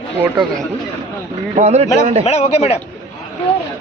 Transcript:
Photo కాదు. Madam, okay madam.